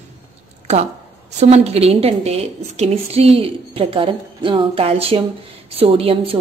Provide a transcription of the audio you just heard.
కా. సో మనకి ఇక్కడ ఏంటంటే కెమిస్ట్రీ ప్రకారం కాల్షియం, సోడియం.